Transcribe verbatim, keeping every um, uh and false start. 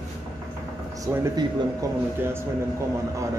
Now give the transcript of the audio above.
So when the people them come on, you can see when them come and order.